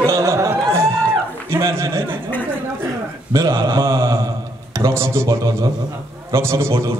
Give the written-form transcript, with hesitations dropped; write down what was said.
ल ल, इमेजिन है, मेरो हातमा रक्सीको बोतल छ, रक्सीको बोतल।